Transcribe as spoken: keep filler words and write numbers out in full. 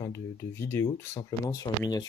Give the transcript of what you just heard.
De, de vidéo tout simplement sur les miniatures.